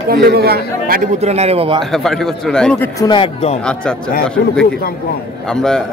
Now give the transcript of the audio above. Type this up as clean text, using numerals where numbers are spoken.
কম রে বাবা, পাটিপত্র না রে বাবা, পাটিপত্র নাই, কোনো কিচ্ছু না একদম। আচ্ছা আচ্ছা, দর্শক দেখি আমরা।